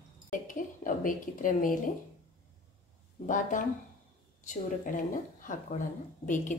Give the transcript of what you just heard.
ಅದಕ್ಕೆ ನಾವು ಬೇಕಿದ್ದರೆ ಮೇಲೆ ಬಾದಾಮ್ ಚೂರುಗಳನ್ನು ಹಾಕ್ಕೊಳ್ಳೋಣ. ಬೇಕಿದ್ರೆ.